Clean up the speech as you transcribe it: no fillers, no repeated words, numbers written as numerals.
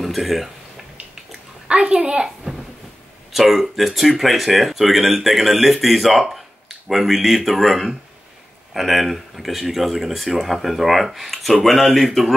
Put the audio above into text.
Them to hear. I can hear. So there's two plates here. So they're gonna lift these up when we leave the room, and then I guess you guys are gonna see what happens. All right. So when I leave the room.